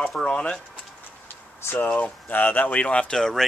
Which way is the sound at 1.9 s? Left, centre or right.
Left.